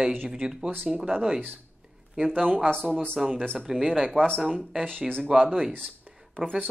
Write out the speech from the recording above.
10 dividido por 5 dá 2. Então, a solução dessa primeira equação é x igual a 2. Professor,